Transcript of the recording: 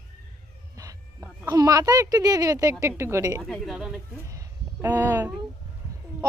মাথায় একটু দিয়ে দিবে তো, একটু একটু করে। হ্যাঁ।